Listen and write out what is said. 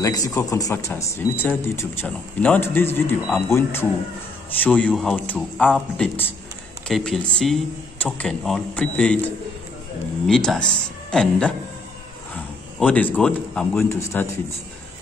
Lexico Contractors Limited YouTube channel. In our today's video, I'm going to show you how to update KPLC token on prepaid meters. And all is good. I'm going to start with